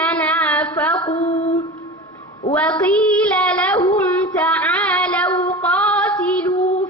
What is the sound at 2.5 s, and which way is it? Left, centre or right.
Child singing, centre.